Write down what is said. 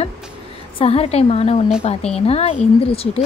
சஹர் time ஆன உடனே பார்த்தீங்கன்னா எந்திரிச்சிட்டு.